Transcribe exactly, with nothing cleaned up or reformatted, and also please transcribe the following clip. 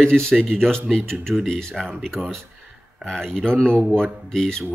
Sake, you just need to do this um, because uh, you don't know what this will.